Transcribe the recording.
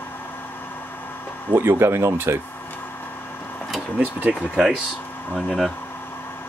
what you're going on to. So in this particular case, I'm going to